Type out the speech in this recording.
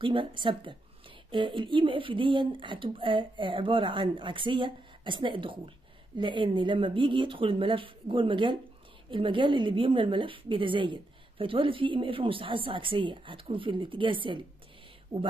قيمة ثابتة. ال EMF دي هتبقى عبارة عن عكسية أثناء الدخول، لأن لما بيجي يدخل الملف جوه المجال، المجال اللي بيملى الملف بيتزايد، فيتولد فيه EMF مستحثه عكسية هتكون في الاتجاه السالب.